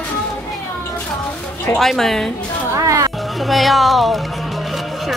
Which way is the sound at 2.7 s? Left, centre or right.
Right.